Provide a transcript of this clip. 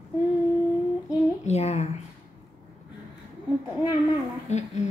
Ini. Ya. Untuk nama lah.